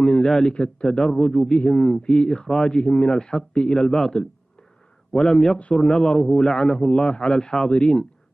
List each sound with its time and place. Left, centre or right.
0.0 s a man's voice: centre
5.1 s a man's voice: centre